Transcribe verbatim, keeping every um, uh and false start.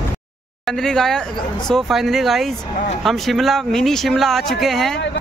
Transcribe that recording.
Finally so finally guys हम Shimla, mini Shimla आ चुके हैं।